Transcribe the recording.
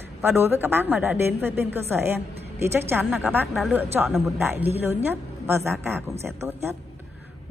Và đối với các bác mà đã đến với bên cơ sở em thì chắc chắn là các bác đã lựa chọn được một đại lý lớn nhất và giá cả cũng sẽ tốt nhất.